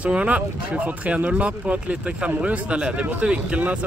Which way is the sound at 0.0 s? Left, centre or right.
Centre.